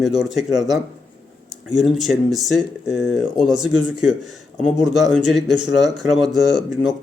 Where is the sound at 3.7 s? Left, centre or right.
Right.